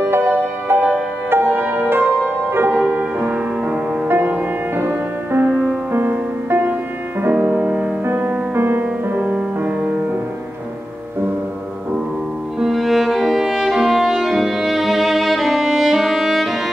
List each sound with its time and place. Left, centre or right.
0.0 s music: right
1.5 s music: right
2.8 s music: right
5.5 s music: centre
5.9 s music: right
7.3 s music: right
8.0 s music: right
12.5 s music: centre